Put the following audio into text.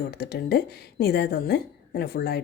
കൊടുത്തിട്ടുണ്ട്. ഇനി ഇതൊന്ന് ഇങ്ങനെ ഫുള്ളായിട്ട്.